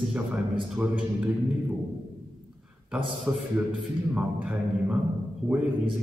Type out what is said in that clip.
Sich auf einem historisch niedrigen Niveau. Das verführt viele Marktteilnehmer, hohe Risiken.